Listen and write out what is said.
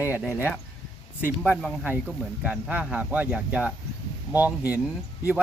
ได้แล้ว สิมบ้านวังไฮก็เหมือนกัน ถ้าหากว่าอยากจะ มองเห็นวิวั